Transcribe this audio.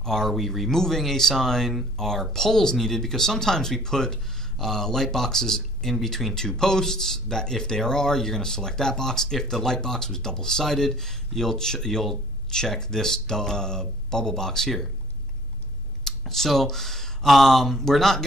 Are we removing a sign? Are poles needed? Because sometimes we put Lightboxes in between two posts. That if there are, you're going to select that box. If the light box was double-sided, you'll check this bubble box here. So we're not